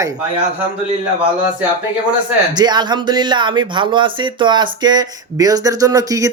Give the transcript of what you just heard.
ভাই আলহামদুলিল্লাহ ভালো আছি, আপনি কেমন আছেন? জি আলহামদুলিল্লাহ আমি ভালো আছি। তো আজকে ভিউয়ার্সদের জন্য কি কি